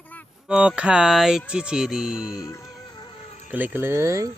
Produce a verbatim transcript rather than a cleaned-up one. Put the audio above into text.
Mo khai chichiri. Kwlwi kwlwi.